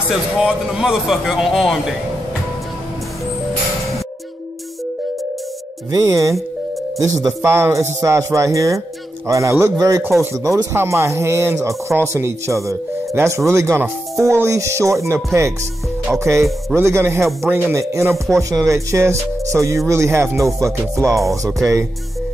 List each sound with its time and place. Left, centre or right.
0.4 s speech: centre
5.9 s speech: right
7.0 s a man's voice: right
7.4 s speech: right
9.7 s speech: right
10.7 s speech: right
17.7 s speech: right